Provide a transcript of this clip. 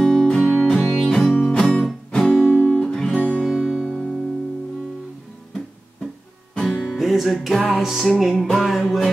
There's a guy singing My Way.